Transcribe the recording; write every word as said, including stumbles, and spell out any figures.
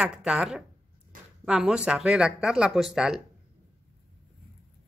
Redactar. Vamos a redactar la postal.